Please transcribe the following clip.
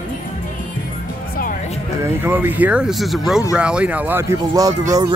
Sorry. And then you come over here. This is a road rally. Now, a lot of people love the road